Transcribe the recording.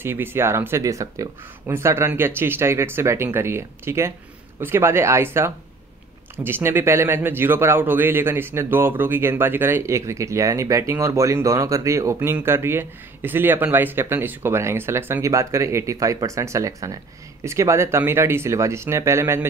CVC आराम से दे सकते हो। 59 रन की अच्छी स्ट्राइक रेट से बैटिंग करी है, ठीक है। उसके बाद है आयशा, जिसने भी पहले मैच में 0 पर आउट हो गई, लेकिन इसने 2 ओवरों की गेंदबाजी कराई, 1 विकेट लिया, यानी बैटिंग और बॉलिंग दोनों कर रही है, ओपनिंग कर रही है, इसलिए अपन वाइस कैप्टन इसको बनाएंगे। सिलेक्शन की बात करें 85% सिलेक्शन है। इसके बाद है तमीरा डी सिल्वा, जिसने पहले मैच में